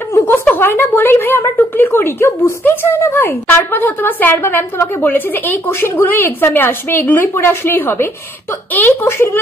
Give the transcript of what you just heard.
মুখস্থ হয় না বলেই ভাই আমরা টুকলি করি, কেউ বুঝতেই চায় না ভাই। তারপর ধর তোমার স্যার বা ম্যাম তোমাকে বলেছে যে এই কোশ্চেন গুলোই এক্সামে আসবে, এগুলোই পড়ে আসলেই হবে, তো এই কোশ্চেন গুলো।